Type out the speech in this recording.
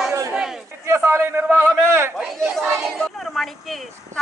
வைத்தியசாலை நிர்வாகமே. 11 மணிக்கு.